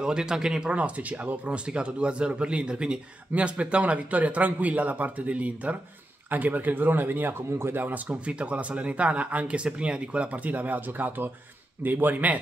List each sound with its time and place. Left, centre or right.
0.0 s a man's voice: centre; by 7.8 s right
7.8 s a man's voice: right